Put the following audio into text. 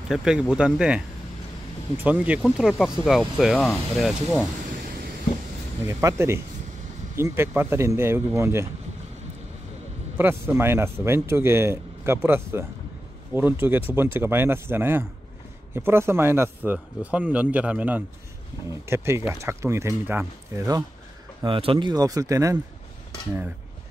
개폐기 못한데 전기 컨트롤 박스가 없어요. 그래가지고 이게 배터리, 임팩 배터리인데 여기 보면 이제 플러스 마이너스, 왼쪽에가 플러스, 오른쪽에 두 번째가 마이너스잖아요. 플러스 마이너스 선 연결하면은 개폐기가 작동이 됩니다. 그래서 전기가 없을 때는